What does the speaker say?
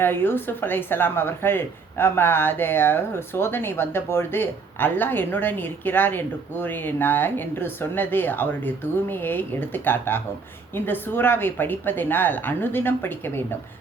யூசுப் அலைஹிஸ்ஸலாம் அவர்கள் அதை சோதனை வந்தபொழுது அல்லாஹ் என்னுடன் இருக்கிறார் என்று கூறினார் என்று சொன்னது அவருடைய தூய்மையை எடுத்துக்காட்டாகும். இந்த சூறாவை படிப்பதினால் அனுதினம் படிக்க வேண்டும்.